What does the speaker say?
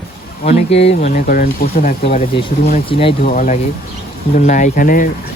অনেকেই মনে করেন প্রশ্ন থাকতে পারে যে শুধু মনে হয় চীনাই ধোয়া লাগে, কিন্তু না, এখানে।